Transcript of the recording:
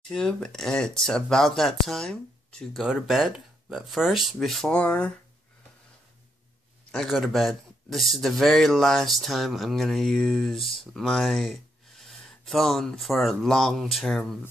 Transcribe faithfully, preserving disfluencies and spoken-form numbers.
YouTube, it's about that time to go to bed. But first, before I go to bed, this is the very last time I'm gonna use my phone for long-term.